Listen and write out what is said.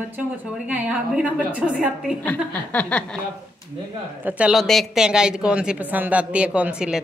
बच्चों को छोड़ के यहाँ बिना बच्चों से आती है। तो चलो देखते हैं गाइस कौन सी पसंद आती है, कौन सी लेते।